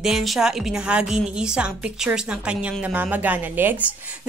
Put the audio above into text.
Ebidensya, ibinahagi ni Isa ang pictures ng kanyang namamaga na legs.